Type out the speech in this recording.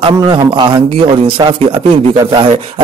अमन, हम आहंगी और इंसाफ की अपील भी करता है।